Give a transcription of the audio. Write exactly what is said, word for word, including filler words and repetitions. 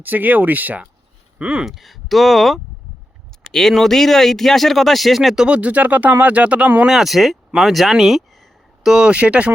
হচ্ছে গিয়ে উড়িষ্যা। হুম, তো এ নদীর ইতিহাসের কথা শেষ নেই, তবু দু চার কথা আমার যতটা মনে আছে বা আমি জানি, তো সেটা।